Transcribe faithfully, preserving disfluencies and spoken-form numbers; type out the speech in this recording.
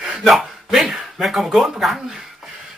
Nå, men man kommer gående på gangen.